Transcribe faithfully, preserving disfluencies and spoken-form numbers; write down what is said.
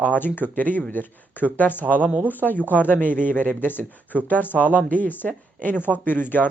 Ağacın kökleri gibidir. Kökler sağlam olursa yukarıda meyveyi verebilirsin. Kökler sağlam değilse en ufak bir rüzgarda